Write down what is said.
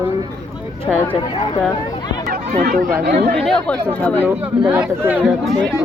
4:30 মতো বাজে। তো ভাবলো বেলাটা চলে যাচ্ছে।